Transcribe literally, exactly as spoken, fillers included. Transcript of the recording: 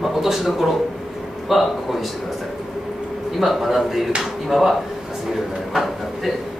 まあ、落としどころはここにしてください。今学んでいる、今は稼げるようになるまでになって。